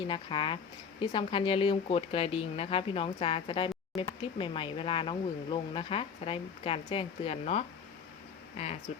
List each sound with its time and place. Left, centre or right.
0.0 s speech: centre
8.9 s speech: left